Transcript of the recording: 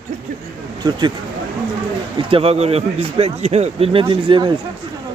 Türtük. İlk defa görüyorum. Biz pek bilmediğimiz yemeyiz.